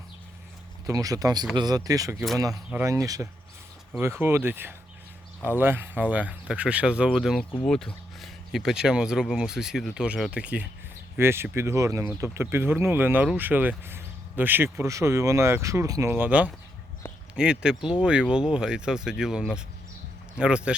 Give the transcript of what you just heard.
Тому що там завжди затишок і вона раніше виходить. Але. Так що зараз заводимо куботу і печемо, зробимо сусіду теж отакі вещі, підгорнемо. Тобто підгорнули, нарушили, дощик пройшов, і вона як шурхнула, да? І тепло, і волога, і це все діло в нас росте.